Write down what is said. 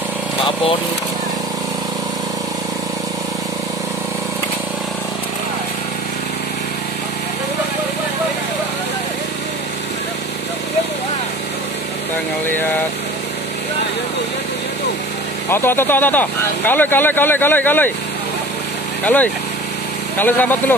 Babon. Kita ngelihat. Oh, tuh, tuh, tuh, tuh, tuh. Kalui, kalui, kalui, kalui, kalui. Kalui. Kalui selamat dulu.